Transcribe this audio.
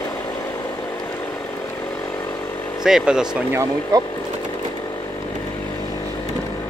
Szép ez a szonya amúgy. Hopp.